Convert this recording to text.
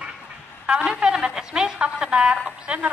Gaan we nu verder met Esmee Schaftenaar op zender.